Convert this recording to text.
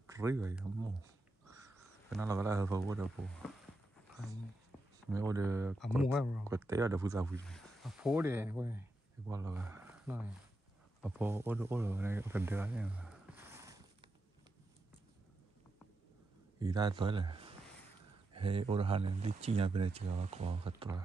Ri vậy không mù. Cái nó là cái là hơi phụ được phụ. Mấy ô được. Mua rồi. Có té ở được phụ già phụ. À phố để quay. Qua là. Này. À phố ô được ô được này ô đượcเนี่ย อีได้ตัวเลยเฮ้โอฮานลิจียเป็นจีว่าก็กตัว。